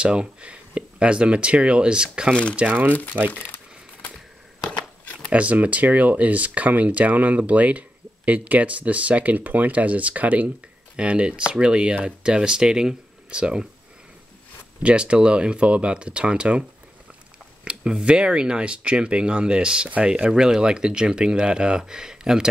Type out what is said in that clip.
So as the material is coming down, like as the material is coming down on the blade, it gets the second point as it's cutting, and it's really devastating. So just a little info about the Tanto. Very nice jimping on this. I really like the jimping that